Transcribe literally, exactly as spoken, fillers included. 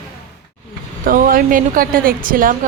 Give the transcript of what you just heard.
তো আমি মেনু কার্ডটা দেখছিলাম।